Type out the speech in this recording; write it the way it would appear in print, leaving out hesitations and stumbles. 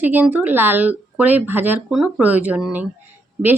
কিন্তু লাল করে ভাজার কোনো প্রয়োজন নেই। বেশ।